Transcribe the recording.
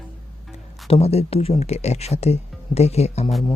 তোমাদের দুজনকে একসাথে দেখে আমার মন।